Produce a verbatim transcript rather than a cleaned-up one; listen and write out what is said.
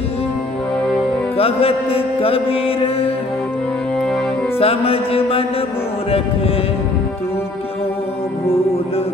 कहत कबीर समझ मन मूरख, तू क्यों भूल।